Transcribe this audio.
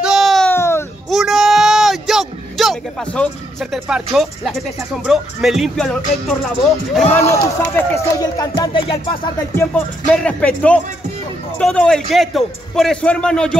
2, 1, yo, yo. ¿Qué pasó? Serter parchó, la gente se asombró, me limpio a los Héctor Lavoe. Hermano, tú sabes que soy el cantante y al pasar del tiempo me respetó todo el gueto. Por eso, hermano, yo